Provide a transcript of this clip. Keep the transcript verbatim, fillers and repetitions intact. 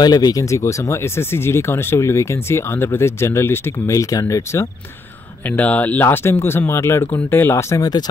Vacancy కోసము S S C G D constable vacancy, Andhra Pradesh general district male candidates. And last time కోసం మాట్లాడుకుంటే, last time అయితే.